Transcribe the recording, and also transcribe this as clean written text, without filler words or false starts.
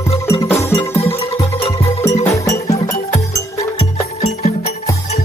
(no speech)